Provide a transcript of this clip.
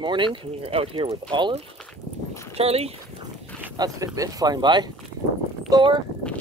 Morning, we are out here with Olive, Charlie, that's Fitbit flying by, Thor,